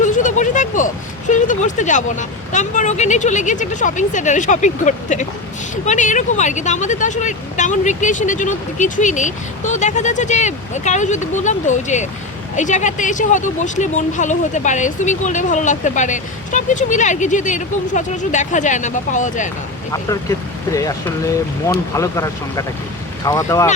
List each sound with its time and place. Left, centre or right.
0.0 s a sound: left
1.3 s speech: left
21.9 s speech: centre